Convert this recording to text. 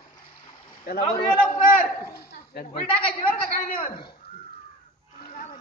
त्याला ये लवकर. उडी टाकायची बरं का, काय नाही होत.